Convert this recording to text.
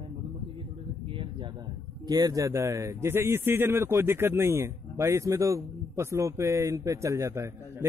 मधुमक्खी की थोड़ी सी केयर ज़्यादा है। केयर ज़्यादा है। जैसे इस सीजन में तो कोई दिक्कत नहीं है भाई, इसमें तो फसलों पे इन पे चल जाता है।